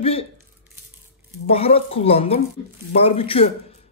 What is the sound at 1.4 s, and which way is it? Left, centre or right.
Speech, centre.